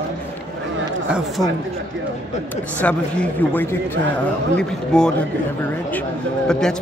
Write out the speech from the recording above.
For some of you, you waited a little bit more than the average, but that's